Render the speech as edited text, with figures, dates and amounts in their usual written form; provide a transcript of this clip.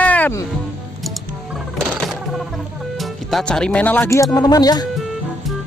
Kita cari mainan lagi ya teman-teman ya.